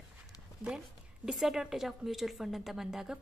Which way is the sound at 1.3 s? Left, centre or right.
Centre.